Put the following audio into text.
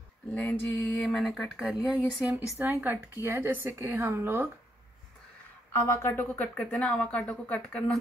लें जी, ये मैंने कट कर लिया। ये सेम इस तरह ही कट किया है जैसे कि हम लोग आवाकाडो को कट करते हैं ना। आवाकाडो को कट करना।